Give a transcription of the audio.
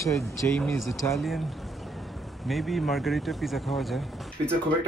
Jamie's Italian, maybe margherita pizza খাওয়া যায়। Pizza খুব একটা।